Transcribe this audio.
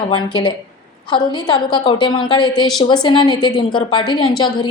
आवाहन केले. हरोली तालुका कवठेमहांकाळ येथे शिवसेना नेते दिनकर पाटील यांच्या घरी.